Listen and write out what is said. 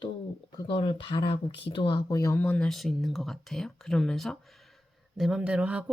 또 그거를 바라고 기도하고 염원할 수 있는 것 같아요. 그러면서 내 맘대로 하고.